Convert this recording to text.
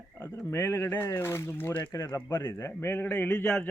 ಅದ್ರ ಮೇಲ್ಗಡೆ ಒಂದು 3 ಎಕರೆ ರಬ್ಬರ್ ಇದೆ. ಮೇಲ್ಗಡೆ ಇಳಿಜಾರು.